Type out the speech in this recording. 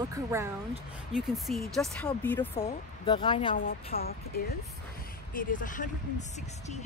Look around, you can see just how beautiful the Rheinaue Park is. It is 160